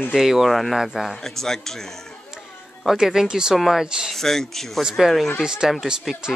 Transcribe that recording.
Day or another. Exactly. Okay, thank you so much Thank you for sparing this time to speak to